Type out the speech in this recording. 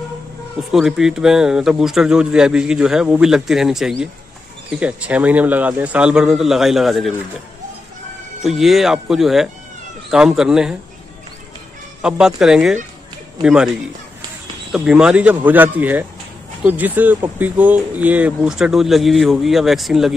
उसको रिपीट में मतलब booster dose rabies की जो है वो भी लगती रहनी चाहिए, ठीक है। 6 महीने में लगा दें, साल भर में तो लगा ही लगा दें, जरूर दें। तो ये आपको जो है काम करने हैं। अब बात करेंगे बीमारी की। तो बीमारी जब हो जाती है तो जिस पप्पी को ये बूस्टर डोज लगी हुई होगी या वैक्सीन लगी।